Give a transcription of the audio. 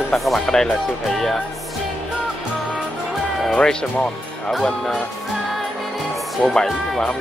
Chúng ta có mặt ở đây là siêu thị Raymond ở bên quận 7 và hôm.